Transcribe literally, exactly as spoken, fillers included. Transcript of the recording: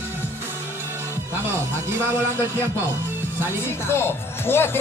Vamos, aquí va volando el tiempo. Salidita. Cinco, cuatro.